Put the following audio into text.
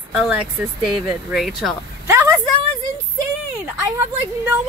Alexis, David, Rachel. That was insane. I have like no